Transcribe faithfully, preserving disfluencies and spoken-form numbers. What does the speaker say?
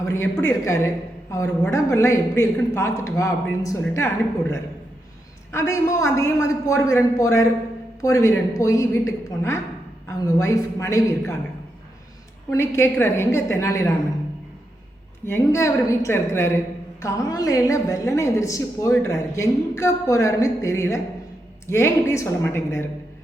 அவர் எப்படி இருக்கார், அவர் உடம்பெல்லாம் எப்படி இருக்குன்னு பார்த்துட்டு வா அப்படின்னு சொல்லிட்டு அனுப்பி விடுறாரு. அதேமா அதே மாதிரி போர் வீரன் போகிறாரு. போர் வீரன் போய் வீட்டுக்கு போனால் அவங்க ஒய்ஃப் மனைவி இருக்காங்க. உடனே கேட்குறாரு, எங்கே தெனாலிராமன், எங்கே அவர் வீட்டில் இருக்கிறாரு? காலையில் வெள்ளனை எந்திரிச்சு போயிடுறாரு, எங்கே போகிறாருன்னு தெரியல, என்கிட்டயும் சொல்ல மாட்டேங்கிறாரு.